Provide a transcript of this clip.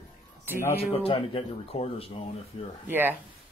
Now's a good time to get your recorders going if you're... Yeah.